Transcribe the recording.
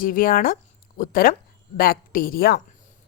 ജീവിയാണ്? ഉത്തരം ബാക്ടീരിയ.